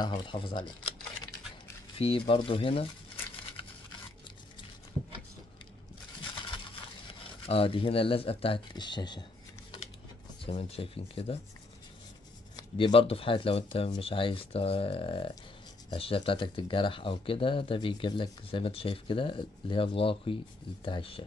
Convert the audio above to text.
وتحافظ عليها. في برضو هنا دي هنا اللزقة بتاعت الشاشة زي ما أنتم شايفين كده. دي برضو في حالة لو انت مش عايز الشاشة بتاعتك تتجرح أو كده، ده بيجيب لك زي ما انت شايف كده اللي هي الواقي بتاع الشاشة.